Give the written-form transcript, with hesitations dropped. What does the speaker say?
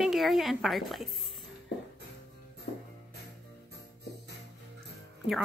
Area and fireplace. Your